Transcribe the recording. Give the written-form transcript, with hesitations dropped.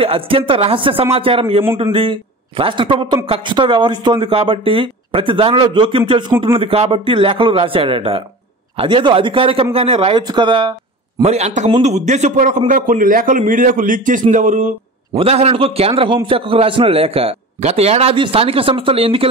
అత్యంత రహస్య సమాచారం ఏముంటుంది? రాష్ట్ర ప్రభుత్వం కక్షతో వ్యవహరిస్తోంది కాబట్టి, ప్రతి దానిలో జోక్యం చేసుకుంటున్నది కాబట్టి లేఖలు రాశాడట. అదేదో అధికారికంగానే రాయొచ్చు కదా. మరి అంతకుముందు ఉద్దేశపూర్వకంగా కొన్ని లేఖలు మీడియాకు లీక్ చేసిందెవరు? ఉదాహరణకు కేంద్ర హోంశాఖకు రాసిన లేఖ. గత ఏడాది స్థానిక సంస్థల ఎన్నికల